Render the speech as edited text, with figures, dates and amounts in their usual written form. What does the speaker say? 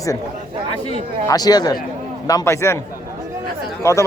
80,000 দাম পাইছেন কত?